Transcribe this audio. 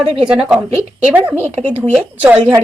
আমাদের ভেজানো কমপ্লিট। এবার আমি এটাকে ধুয়ে জল ঝাড়িয়ে।